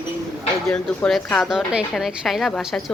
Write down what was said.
এই জন্য দুপুরে খাওয়া দাওয়াটা এখানে সাইরা বাসায়।